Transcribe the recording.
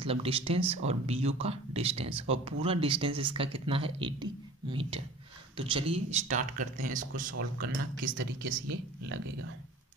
मतलब डिस्टेंस और BO का डिस्टेंस, और पूरा डिस्टेंस इसका कितना है 80 मीटर। तो चलिए स्टार्ट करते हैं इसको सॉल्व करना, किस तरीके से ये लगेगा।